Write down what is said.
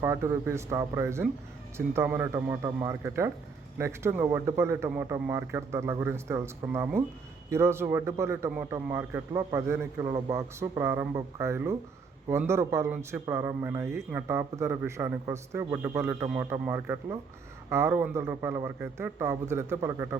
40 rupees top price in Chintamani tomato market. Next ఇంకా Vaddipalli tomato market ధరల గురించి తెలుసుకుందాము. ఈరోజు వడ్డిపల్లి టమోటా మార్కెట్లో 15 కిలోల బాక్సు ప్రారంభ కాయలు 100 రూపాయల నుంచి ప్రారంభమైనాయి. ఇంకా టాప్ ధర విషయానికి వస్తే వడ్డిపల్లి టమోటా మార్కెట్లో 600 రూపాయల వరకు అయితే టాప్ ధర అయితే పలకటం.